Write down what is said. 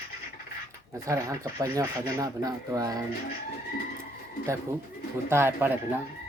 มาซะแล้วเฮาก็ไปย่อข้าวย่อน้ำพี่น้อง แต่ว่า แต่ผู้ตายไปแล้วพี่น้อง